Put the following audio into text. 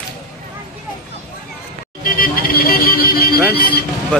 Friends, இப்போ.